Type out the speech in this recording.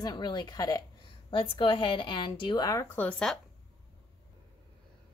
Doesn't really cut it. Let's go ahead and do our close-up.